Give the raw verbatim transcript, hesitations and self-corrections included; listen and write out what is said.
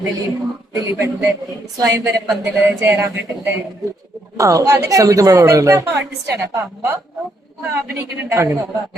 ദിലീപ് ദിലീപേട്ടന്റെ സ്വയംവരം പന്തല്, ജയറാമേട്ടന്റെ. ആ, സംയുക്ത മേഡം അവിടെ അല്ലേ? അമ്മ ആർട്ടിസ്റ്റാണ്. അപ്പൊ അമ്മ അഭിനയിക്കുന്നുണ്ടായിരുന്നു. അപ്പൊ.